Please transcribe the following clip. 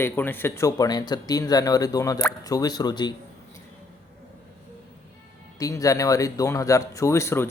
1954 यांचं 3 जानेवारी 2024 रोजी, 3 जानेवारी 2024 रोजी.